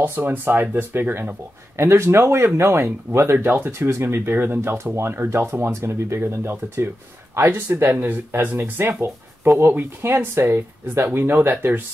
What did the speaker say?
Also inside this bigger interval. And there's no way of knowing whether delta 2 is going to be bigger than delta 1 or delta 1 is going to be bigger than delta 2. I just did that as an example. But what we can say is that we know that there's